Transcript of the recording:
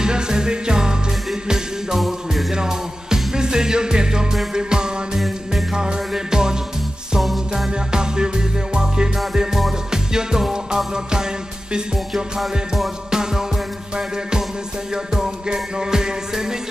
They say they can't take the place without raise, you know. Me say you get up every morning, make a early budge. Sometime you have to really walk in the mud. You don't have no time to smoke your cali bud. I know when Friday come, me say you don't get no raise. Say me.